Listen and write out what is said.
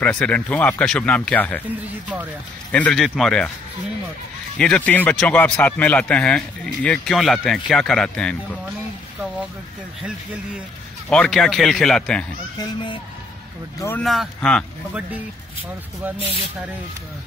President हूँ। आपका शुभ नाम क्या है? इंद्रजीत मौर्य। इंद्रजीत मौर्य। ये जो तीन बच्चों को आप साथ में लाते हैं, ये क्यों लाते हैं, क्या कराते हैं इनको? मॉर्निंग का वॉक हेल्थ के लिए। और क्या खेल खिलाते हैं? और खेल में दौड़ना, हाँ, कबड्डी और उसके बाद में ये सारे।